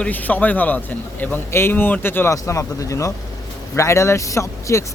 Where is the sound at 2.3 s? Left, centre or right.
Left.